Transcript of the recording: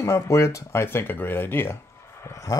Came up with, I think, a great idea. How